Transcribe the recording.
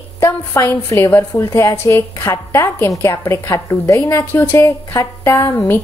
એકદમ fine flavourful થયા છે. ખાટા, કેમ કે આપણે ખાટું દહીં નાખ્યું છે. ખાટા.